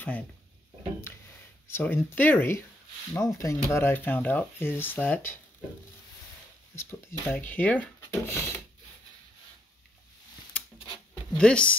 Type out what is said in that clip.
Fan. So in theory, another thing that I found out is that, let's put these back here. This